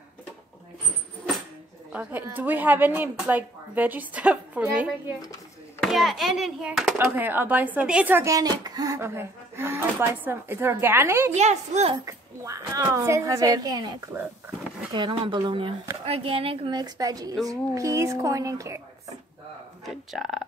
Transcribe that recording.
Okay, do we have any like veggie stuff for me? Right here. Yeah, and in here. Okay, I'll buy some. It's organic. Okay, I'll buy some. It's organic? Yes, look. Wow. It says it's organic, look. Okay, I don't want bologna. Organic mixed veggies. Ooh. Peas, corn, and carrots. Good job.